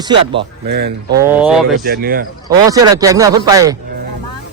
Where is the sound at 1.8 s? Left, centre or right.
Right.